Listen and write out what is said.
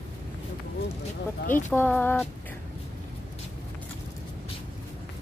Ikot-ikot.